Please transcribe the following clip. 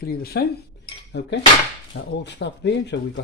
The same. Okay, the old stuff there. So we got